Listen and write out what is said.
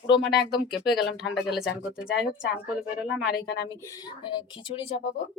পুরো মানে একদম কেঁপে গেলাম ঠান্ডা জলে চান করতে। যাই হোক, চান করে বেরোলাম। আর এখানে আমি খিচুড়ি চাপাবো।